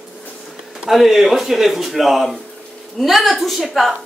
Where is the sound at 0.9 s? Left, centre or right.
Centre.